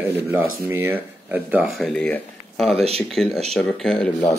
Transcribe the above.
البلازمية الداخلية. هذا شكل الشبكة البلازمية.